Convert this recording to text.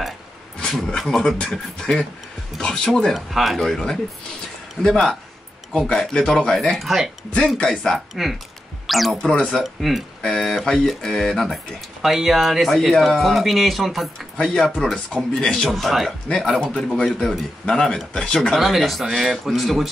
もうね、どうしようもねえな、いろいろね。で、まあ今回レトロ会ね。前回さ、プロレス、ファイヤー、なんだっけ、ファイヤーレス、コンビネーションタッグ。ファイヤープロレスコンビネーションタッグ。ね、あれ本当に僕が言ったように斜めだったでしょ。斜めでしたね。こっちとこっち。